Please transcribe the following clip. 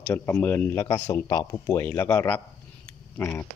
จนประเมินแล้วก็ส่งต่อผู้ป่วยแล้วก็รับ